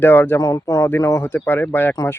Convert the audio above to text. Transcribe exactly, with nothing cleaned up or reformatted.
দেওয়ার, যেমন পনেরো দিনও হতে পারে বা এক মাস।